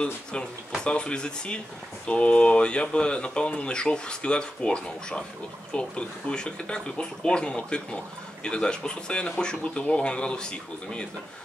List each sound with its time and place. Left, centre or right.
0.0 s speech: centre